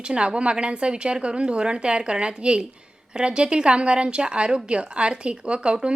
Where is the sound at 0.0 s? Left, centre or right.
Right.